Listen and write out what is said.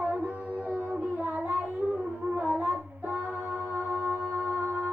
মাগদুবি আলাইহিম ওয়ালাদ।